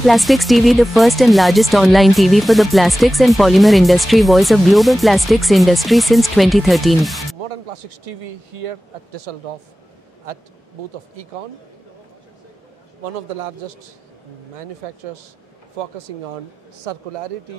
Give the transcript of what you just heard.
Plastics TV, the first and largest online TV for the plastics and polymer industry, voice of global plastics industry since 2013. Modern Plastics TV here at Dusseldorf at booth of Econ, one of the largest manufacturers focusing on circularity.